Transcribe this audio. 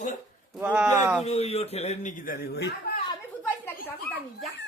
Wow. কোনো ইয়ে ঠেলেন নি কিতানি হই। আমি বুঝ পাইছি না কিতা কিতা নি যা।